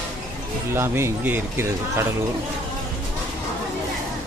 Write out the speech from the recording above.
எல்லாமே இங்கே இருக்கிறது. கடலூர்.